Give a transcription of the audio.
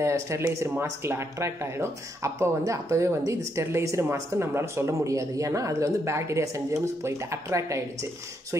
Sterilised மாஸ்கில் attract ஆகிடும். அப்போவே வந்து இது ஸ்டெர்லைஸ்டு மாஸ்க்குன்னு நம்மளால் சொல்ல முடியாது. ஏன்னா அதில் வந்து bacterias and germs போயிட்டு அட்ராக்ட் ஆகிடுச்சு. ஸோ.